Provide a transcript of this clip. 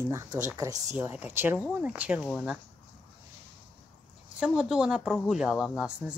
Тоже красива, яка червона-червона. В цьому году вона прогуляла в нас. Не